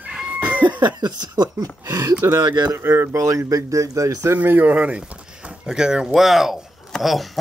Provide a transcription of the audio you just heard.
So now I got Aaron Bolling's big dick day. Send me your honey. Okay, Aaron. Wow. Oh.